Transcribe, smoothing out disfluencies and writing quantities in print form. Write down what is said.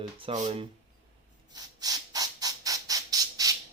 Całym.